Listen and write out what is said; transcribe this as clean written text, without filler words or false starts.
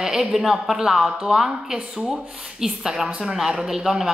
E ve ne ho parlato anche su Instagram, se non erro, delle donne.